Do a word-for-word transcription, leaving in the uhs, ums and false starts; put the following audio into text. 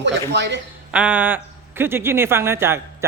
บ่อยากปล่อยดิ อ่าคือจริงๆนี่ฟังนะจาก